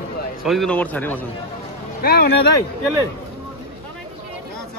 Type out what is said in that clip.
सञ्जीवको number छ नि मसँग। कहाँ हुने दाइ? केले?